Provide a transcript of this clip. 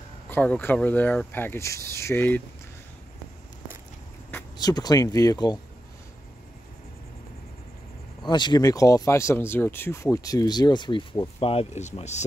Cargo cover there, package shade. Super clean vehicle. Why don't you give me a call? 570-242-0345 is my cell.